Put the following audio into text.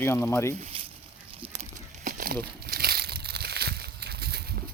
அந்த மாதிரி. இதோ.